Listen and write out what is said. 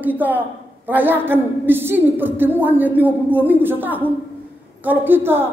Kita rayakan di sini pertemuannya 52 minggu setahun. Kalau kita